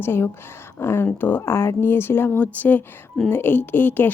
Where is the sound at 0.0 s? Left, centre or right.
Left.